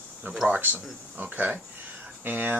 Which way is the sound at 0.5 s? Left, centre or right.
Right.